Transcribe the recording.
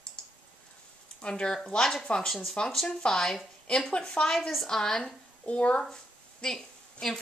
Under logic functions, function 5, input 5 is on or the